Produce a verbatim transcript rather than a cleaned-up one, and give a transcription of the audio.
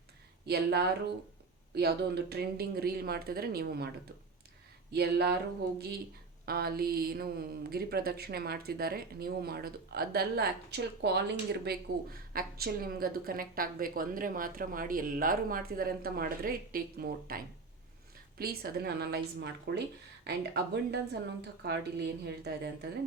ಎಲ್ಲರೂ ಯಾವುದೋ ಒಂದು ಟ್ರೆಂಡಿಂಗ್ ರೀಲ್ ಮಾಡ್ತಿದ್ರೆ ನೀವು ಮಾಡೋದು, ಎಲ್ಲರೂ ಹೋಗಿ ಅಲ್ಲಿ ಏನು ಗಿರಿ ಪ್ರದಕ್ಷಿಣೆ ಮಾಡ್ತಿದ್ದಾರೆ, ನೀವು ಮಾಡೋದು. ಅದೆಲ್ಲ ಆ್ಯಕ್ಚುಲ್ ಕಾಲಿಂಗ್ ಇರಬೇಕು, ಆ್ಯಕ್ಚುಲ್ ನಿಮ್ಗೆ ಅದು ಕನೆಕ್ಟ್ ಆಗಬೇಕು ಅಂದರೆ ಮಾತ್ರ ಮಾಡಿ. ಎಲ್ಲರೂ ಮಾಡ್ತಿದ್ದಾರೆ ಅಂತ ಮಾಡಿದ್ರೆ it take more time. Please ಅದನ್ನು ಅನಲೈಸ್ ಮಾಡ್ಕೊಳ್ಳಿ. ಆ್ಯಂಡ್ ಅಬಂಡನ್ಸ್ ಅನ್ನುವಂಥ ಕಾರ್ಡ್ ಇಲ್ಲಿ ಏನು ಹೇಳ್ತಾ ಇದೆ ಅಂತಂದರೆ.